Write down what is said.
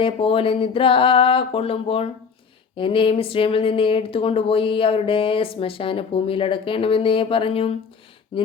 പോലെ നിദ്ര കൊള്ളുമ്പോൾ എന്നെ മിസ്രയീമിൽ നിന്ന് എടുത്തുകൊണ്ടുപോയി അവരുടെ ശ്മശാന ഭൂമിയിൽ അടക്കണമെന്നേ പറഞ്ഞു.